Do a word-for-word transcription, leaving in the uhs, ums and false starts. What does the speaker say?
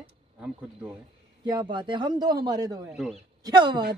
हम खुद दो हैं। क्या बात है, हम दो हमारे दो है। दो है। क्या बात।